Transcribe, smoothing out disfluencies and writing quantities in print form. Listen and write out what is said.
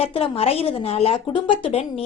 இடத்துல மறைகிறதுனால குடும்பத்துடன்.